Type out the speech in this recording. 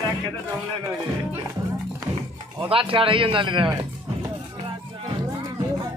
ଅଧା ଠିଆ ହେଇଛନ୍।